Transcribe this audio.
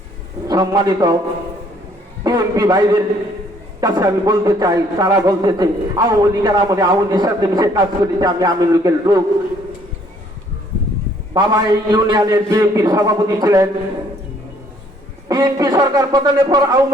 সম্মানিত বিএনপি ভাইদের কাছে আমি বলতে চাই, তারা বলতেছে আওয়ামী লীগের আমলে আওয়ামী লীগের সাথে মিশে কাজ করেছে, আমি আওয়ামী লীগের লোক। বাবা এই ইউনিয়নের বিএনপির সভাপতি ছিলেন। বিএনপি সরকার পতনের পর আওয়ামী